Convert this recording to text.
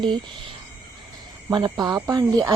మన పాప అండి.